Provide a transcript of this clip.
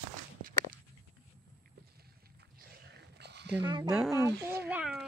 Ganda.